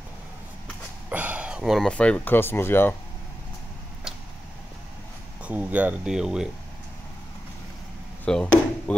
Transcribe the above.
One of my favorite customers, y'all. Cool guy to deal with. So we're